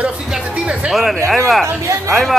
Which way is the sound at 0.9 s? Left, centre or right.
Centre.